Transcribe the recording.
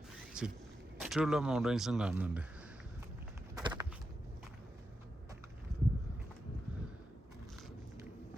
ചുറ്റുമുള്ള മൗണ്ടൈൻസും കാണുന്നുണ്ട്.